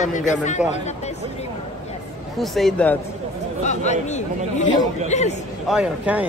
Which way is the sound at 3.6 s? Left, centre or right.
Left.